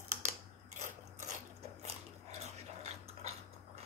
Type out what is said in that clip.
(no speech)